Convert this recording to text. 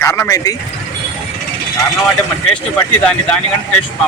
కారణం ఏంటి? కారణం అంటే మన టేస్ట్ బట్టి దానికంటే టేస్ట్.